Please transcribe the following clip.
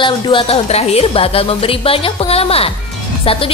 Dalam 2 tahun terakhir bakal memberi banyak pengalaman. Satu di